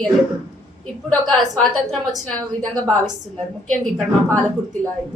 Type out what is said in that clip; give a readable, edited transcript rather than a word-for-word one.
ఇప్పుడు ఒక స్వాతంత్రం వచ్చిన విధంగా భావిస్తున్నారు, ముఖ్యంగా ఇక్కడ మా పాలకుర్తిలో అయితే.